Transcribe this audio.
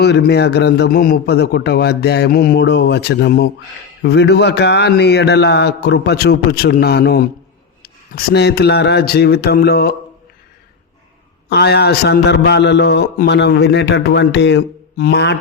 యిర్మీయా గ్రంథము 31వ అధ్యాయము 3వ వచనము, విడువక నీ ఎడల కృప చూపుచున్నాను. స్నేహితులారా, జీవితంలో ఆయా సందర్భాలలో మనం వినేటటువంటి మాట.